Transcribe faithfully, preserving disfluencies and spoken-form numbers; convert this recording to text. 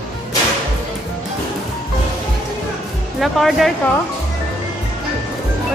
Look, order ko.